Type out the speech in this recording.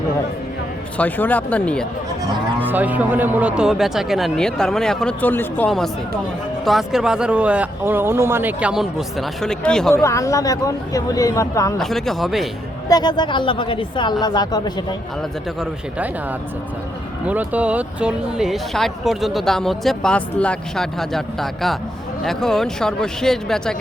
600 হলে আপনার নিয়ত, 600 হলে মূলত বেচা কেনার নিয়ত, তার মানে এখনো 40 কম আছে। তো আজকের বাজার অনুমানে কেমন বুঝছেন, আসলে কি হবে? গরু আনলাম এখন কেবলই এই মাত্র আনলাম। আসলে কি হবে? দেখা যাক, আল্লাহ পাকের ইচ্ছা, আল্লাহ যা করবে সেটাই। আল্লাহ যেটা করবে সেটাই। আচ্ছা আচ্ছা, মূলত 40-60 পর্যন্ত দাম হচ্ছে, 5,60,000 টাকা। এখন সর্বশেষ বেচা।